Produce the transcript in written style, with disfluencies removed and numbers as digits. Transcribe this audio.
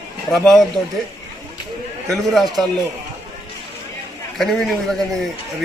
ప్రభావంతో తెలుగు రాష్ట్రాల్లో కనివిని విరగని.